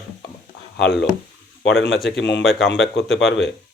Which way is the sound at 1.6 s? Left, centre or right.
Left.